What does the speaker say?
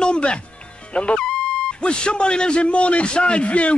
Number. Number. Well, somebody lives in Morningside View.